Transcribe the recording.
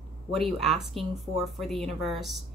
What are you asking for the universe?